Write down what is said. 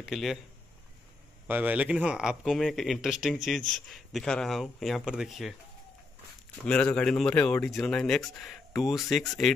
के लिए bye bye. लेकिन हाँ, आपको मैं एक इंटरेस्टिंग चीज़ दिखा रहा हूँ। यहाँ पर देखिए, मेरा जो गाड़ी नंबर है OD 09X 26।